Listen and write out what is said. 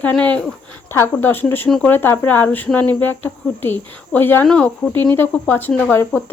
এখানে ঠাকুর দর্শন টর্শন করে তারপরে আরুসোনা নেবে একটা খুঁটি। ওই জানো খুঁটি নিতে খুব পছন্দ করে।